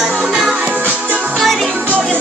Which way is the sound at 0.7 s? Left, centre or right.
Right.